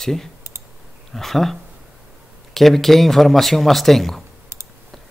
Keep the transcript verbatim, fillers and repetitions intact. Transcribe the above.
¿Sí? Ajá. ¿Qué, qué información más tengo?